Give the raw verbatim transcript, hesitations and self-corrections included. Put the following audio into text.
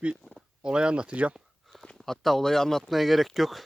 Bir olay anlatacağım. Hatta olayı anlatmaya gerek yok.